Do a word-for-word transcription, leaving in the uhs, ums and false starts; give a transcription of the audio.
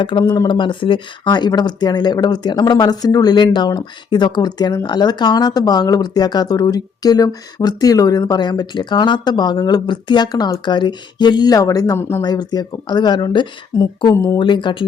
വൃത്തിയാക്കണം എന്ന് നമ്മുടെ മനസ്സിൽ, ആ ഇവിടെ വൃത്തിയാണില്ലേ, ഇവിടെ വൃത്തിയാണ്, നമ്മുടെ മനസ്സിന്റെ ഉള്ളിലേ ഉണ്ടാവണം ഇതൊക്കെ വൃത്തിയാണെന്ന്. അല്ലാതെ കാണാത്ത ഭാഗങ്ങൾ വൃത്തിയാക്കാത്തവർ ഒരിക്കലും വൃത്തിയുള്ളവരെന്ന് പറയാൻ പറ്റില്ല. കാണാത്ത ഭാഗങ്ങൾ വൃത്തിയാക്കുന്ന ആൾക്കാർ എല്ലാവിടെയും നന്നായി വൃത്തിയാക്കും. അത് കാരണം കൊണ്ട് മുക്കും മൂലയും കട്ടിലിന്റെ.